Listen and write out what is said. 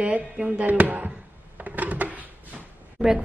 Yung dalawa.